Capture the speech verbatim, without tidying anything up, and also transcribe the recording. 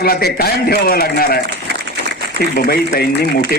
ते कायम ठेवावं लागणार आहे. हे बबाईताईंनी मोठे.